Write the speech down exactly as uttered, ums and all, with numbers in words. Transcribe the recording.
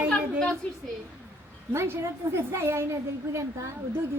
মানুষের তো যাই আইনা দেই পুরানটা দুই।